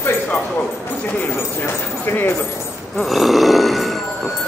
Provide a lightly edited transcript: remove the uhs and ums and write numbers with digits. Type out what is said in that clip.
Face off. Put your hands up, champ. Put your hands up.